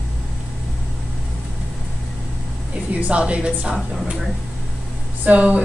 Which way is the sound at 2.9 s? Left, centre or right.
Centre.